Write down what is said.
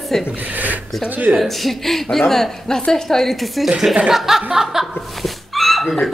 Чи Би насаа их хоёрыг төсөөлж. Үгүй.